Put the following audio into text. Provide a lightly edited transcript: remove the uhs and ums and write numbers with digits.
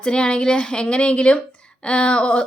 അച്ഛനെയാണെങ്കിൽ എങ്ങനെയെങ്കിലും.